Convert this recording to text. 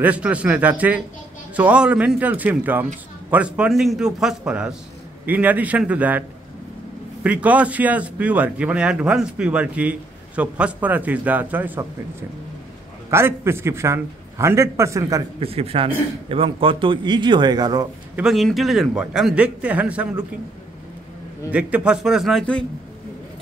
Restlessness আছে। So all mental symptoms corresponding to phosphorus. In addition to that, precocious puberty, মানে advanced puberty. So phosphorus is the choice of medicine. Correct prescription, 100% correct prescription. এবং কত easy হয়ে গেল। এবং intelligent বয়, এখন দেখতে handsome looking, দেখতে ফসফরাস নয় তুই।